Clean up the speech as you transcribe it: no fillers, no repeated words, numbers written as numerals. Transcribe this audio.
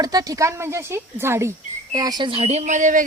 आवडतं ठिकाण म्हणजे अशी झाडी. हे अशा झाडीमध्ये.